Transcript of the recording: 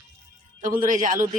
তো বন্ধুরা, এই যে আলু দিয়ে।